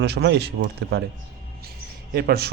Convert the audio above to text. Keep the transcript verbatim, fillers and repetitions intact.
সময় এসে পড়তে পারে। এরপর।